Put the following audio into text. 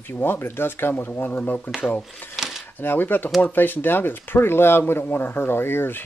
If you want, but it does come with one remote control. And now we've got the horn facing down because it's pretty loud and we don't want to hurt our ears.